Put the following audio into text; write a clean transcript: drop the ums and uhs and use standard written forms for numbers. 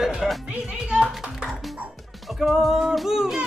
See, there you go. Oh, come on, woo!